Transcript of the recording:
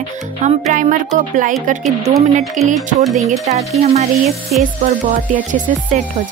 हम प्राइमर को अप्लाई करके 2 मिनट के लिए छोड़ देंगे ताकि हमारे ये फेस पर बहुत ही अच्छे से सेट हो जाए।